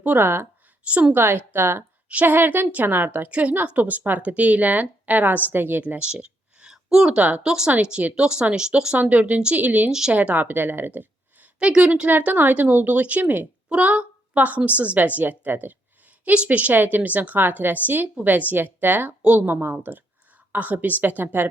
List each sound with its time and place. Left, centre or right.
0.0 s a woman's voice: right
1.1 s a woman's voice: right
3.2 s a woman's voice: right
6.0 s a sound: centre
7.2 s a woman's voice: right
7.4 s a woman's voice: centre; by 11.4 s right
11.6 s a woman's voice: centre